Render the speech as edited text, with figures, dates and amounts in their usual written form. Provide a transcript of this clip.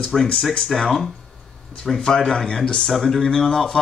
Let's bring 6 down. Let's bring 5 down again. Does 7 do anything without 5?